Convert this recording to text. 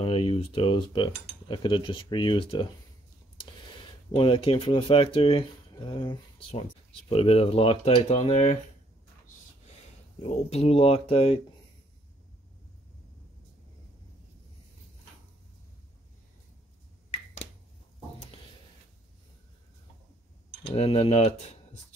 I use those, but I could have just reused the one that came from the factory. Just put a bit of Loctite on there. The old blue Loctite. And then the nut.